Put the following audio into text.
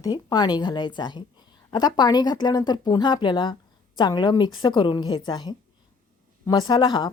पाणी घालायचं आहे. आता पाणी घातल्यानंतर पुन्हा आपल्याला चांगलं मिक्स करून घ्यायचं आहे. मसाला हा.